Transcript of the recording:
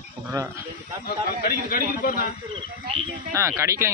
விட்றா. ஆ, கடிக்கல.